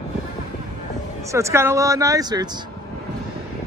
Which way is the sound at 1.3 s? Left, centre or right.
Centre.